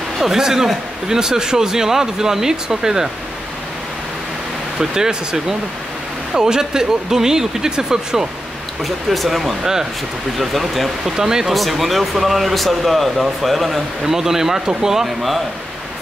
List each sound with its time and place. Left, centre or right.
0.2 s speech: centre
4.7 s speech: centre
8.8 s speech: centre
11.1 s speech: centre
11.5 s speech: centre